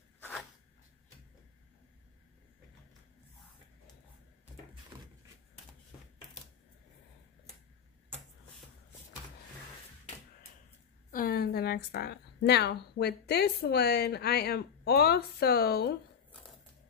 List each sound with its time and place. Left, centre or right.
11.1 s a woman's voice: left